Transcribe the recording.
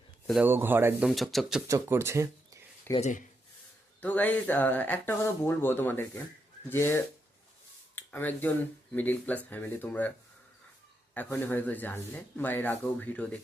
তো দেখো ঘর একদম চকচক চকচক করছে, ঠিক আছে। তো গাইজ একটা কথা বলবো তোমাদেরকে যে আমি একজন middle class family, তোমরা এখনই হয়তো জানলে বা এর আগেও ভিডিও।